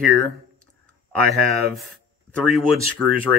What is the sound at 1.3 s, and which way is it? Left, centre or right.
Speech, centre.